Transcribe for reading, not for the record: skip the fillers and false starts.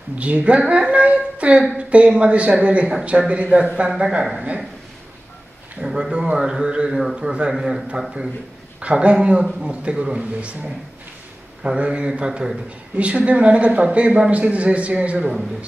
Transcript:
自我がないってテーマでしゃべりだったんだからね。子供はそれにお父さんにやる例えで鏡を持ってくるんですね。鏡の例えで。一緒でも何か例え話で説明するんです。